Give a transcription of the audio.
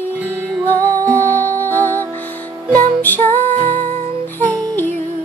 วา นำฉันให้อยู่